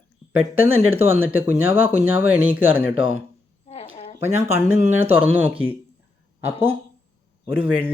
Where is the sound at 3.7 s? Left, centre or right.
Left.